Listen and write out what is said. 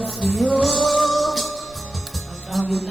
Sa'yo. Ang